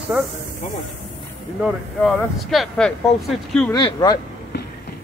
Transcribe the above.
Sir. How much? You know that that's a scat pack, 460 cubic inch, right?